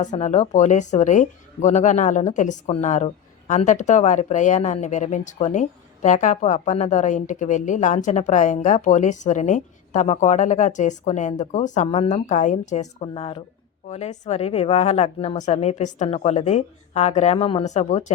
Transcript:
సంభాషణలో పోలేశ్వరి గుణగణాలను తెలుసుకున్నారు. అంతటితో వారి ప్రయాణాన్ని విరమించుకొని పేకాపు అప్పన్నదొర ఇంటికి వెళ్ళి లాంఛనప్రాయంగా పోలేశ్వరిని తమ కోడలుగా చేసుకునేందుకు సంబంధం ఖాయం చేసుకున్నారు. పోలేశ్వరి వివాహ లగ్నము సమీపిస్తున్న కొలది ఆ గ్రామ మునసబు.